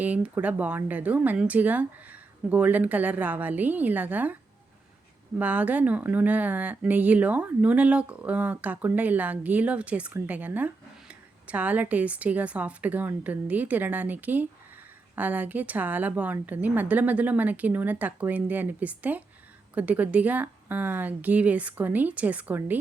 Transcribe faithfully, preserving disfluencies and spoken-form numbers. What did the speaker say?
ఏం కూడా బాగుండదు. మంచిగా గోల్డెన్ కలర్ రావాలి. ఇలాగా బాగా నూనె నెయ్యిలో, నూనెలో కాకుండా ఇలా గీలో చేసుకుంటే కన్నా చాలా టేస్టీగా సాఫ్ట్గా ఉంటుంది తినడానికి. అలాగే చాలా బాగుంటుంది. మధ్యలో మధ్యలో మనకి నూనె తక్కువైంది అనిపిస్తే కొద్ది కొద్దిగా గీ వేసుకొని చేసుకోండి.